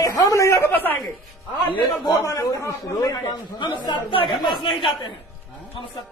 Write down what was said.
हम नहीं आपके पास आएंगे। आप केवल वोट मांगते हैं, हम सत्ता के पास नहीं जाते हैं। हम।